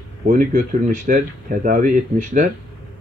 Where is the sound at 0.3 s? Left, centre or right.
Centre.